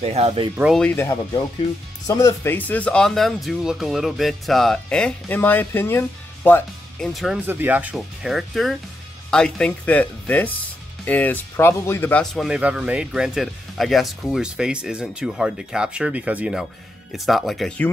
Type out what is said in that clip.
They have a Broly, they have a Goku. Some of the faces on them do look a little bit eh, in my opinion, but in terms of the actual character, I think that this is probably the best one they've ever made. Granted, I guess Cooler's face isn't too hard to capture because, you know, it's not like a human.